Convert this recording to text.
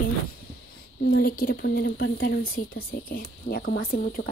No le quiero poner un pantaloncito, así que ya como hace mucho calor.